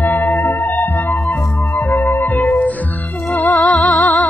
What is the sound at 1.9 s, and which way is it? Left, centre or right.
Music, left.